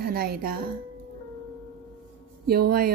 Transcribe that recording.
하나이다. 여호와여.